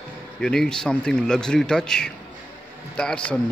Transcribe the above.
You need something luxury touch. That's a